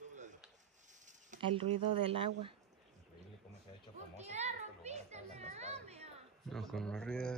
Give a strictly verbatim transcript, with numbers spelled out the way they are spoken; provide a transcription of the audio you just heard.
El ruido del agua. Increíble cómo se ha hecho famoso este lugar acá de la cascada. No, con los ruidos.